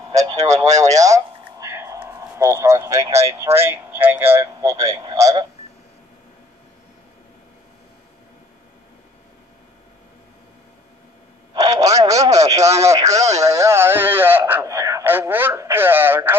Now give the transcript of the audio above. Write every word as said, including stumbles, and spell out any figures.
That's who and where we are. Call signs B K three, Tango, Quebec. Over. Thank goodness, I'm in Australia. Yeah, I, uh, I worked uh, a